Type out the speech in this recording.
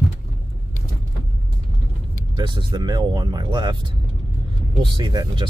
This is the mill on my left. We'll see that in just